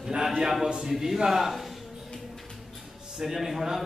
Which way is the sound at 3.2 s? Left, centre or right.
Centre.